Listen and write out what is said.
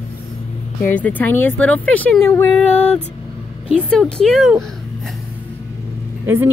Here's the tiniest little fish in the world. He's so cute. Isn't